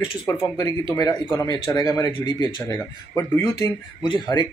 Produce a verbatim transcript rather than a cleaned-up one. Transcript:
Industries perform करेगी तो मेरा इकोनॉमी अच्छा रहेगा, मेरा G D P अच्छा रहेगा। But do you think मुझे हर एक